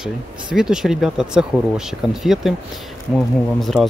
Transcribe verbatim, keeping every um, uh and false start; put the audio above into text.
Світоч, ребята, це хороші конфети. Можу вам зразу.